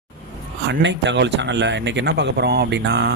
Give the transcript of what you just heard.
அன்னை தகவல் சேனலில் இன்றைக்கி என்ன பார்க்க போகிறோம் அப்படின்னா,